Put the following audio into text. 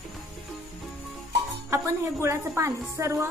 आपण हे गुळाचं पाणी सर्व